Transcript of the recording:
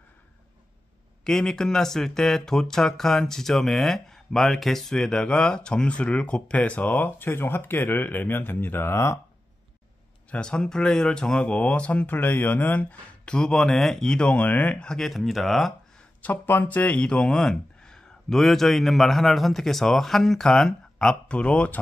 게임이 끝났을 때 도착한 지점에 말 개수에다가 점수를 곱해서 최종 합계를 내면 됩니다. 자, 선 플레이어를 정하고 선 플레이어는 두 번의 이동을 하게 됩니다. 첫 번째 이동은 놓여져 있는 말 하나를 선택해서 한 칸 앞으로.